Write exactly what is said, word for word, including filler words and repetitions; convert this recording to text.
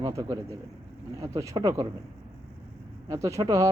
মতো করে দেবেন, মানে এত ছোট করবেন। এত ছোট হওয়ার।